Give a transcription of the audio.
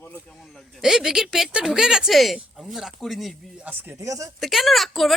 এই বেগির পেট তো ঢুকে গেছে। আমি রাগ করিনি আজকে, ঠিক আছে? তো কেন রাগ করবে?